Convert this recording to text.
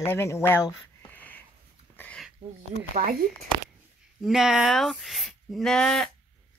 11, 12. You buy it? No. No.